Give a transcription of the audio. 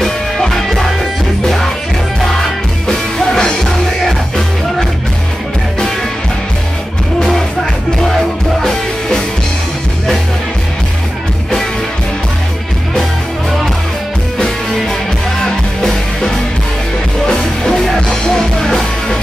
Погоны свистят, свистят! Тараканы! Блядь, ну, удар! Блядь, очень хуя полная!